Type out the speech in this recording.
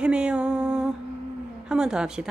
헤매요. 한 번 더 합시다.